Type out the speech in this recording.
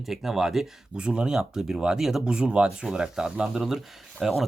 Tekne Vadi, buzulların yaptığı bir vadi ya da buzul vadisi olarak da adlandırılır. Ona